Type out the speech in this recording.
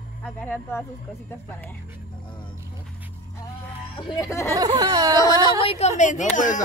Acarrear todas sus cositas para allá. Como no muy convencido. No, pues.